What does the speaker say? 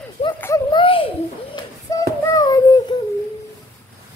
Look at me. Somebody.